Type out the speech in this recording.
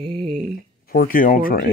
4K Ultra.